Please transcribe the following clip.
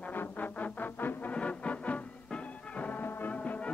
(no speech)